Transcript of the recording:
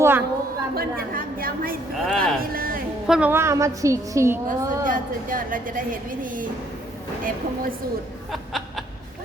เพื่อนจะทำยำให้ดูตอนนี้เลย เพิ่นบอกว่าเอามาฉีกฉีก สุดยอดสุดยอดเราจะได้เห็นวิธีแอบขโมยสูตร